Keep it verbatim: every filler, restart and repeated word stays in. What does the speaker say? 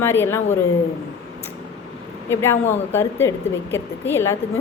மாதிரியெல்லாம் ஒரு எப்படி அவங்கவுங்க கருத்தை எடுத்து வைக்கிறதுக்கு எல்லாத்துக்குமே.